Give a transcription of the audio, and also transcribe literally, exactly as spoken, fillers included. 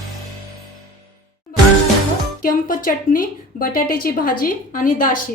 बघणार आहोत केंप चटणी, बटाट्याची भाजी आणि दाशी.